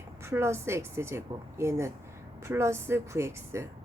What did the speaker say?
플러스 x제곱, 얘는 플러스 9x.